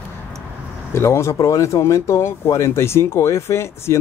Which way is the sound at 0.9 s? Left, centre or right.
Left.